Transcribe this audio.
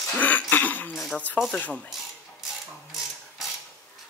Nou, dat valt dus wel mee.